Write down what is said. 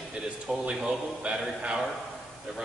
It is totally mobile, battery powered. It